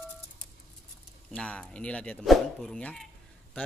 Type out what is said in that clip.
Nah, inilah dia teman-teman burungnya.